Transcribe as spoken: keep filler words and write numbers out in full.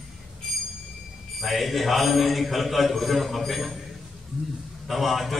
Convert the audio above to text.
ڀائي ايڏي هال ۾ ايڏي خلق هجڻ کپي نه. توهان اچو.